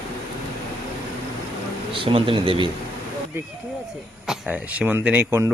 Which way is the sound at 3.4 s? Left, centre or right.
Right.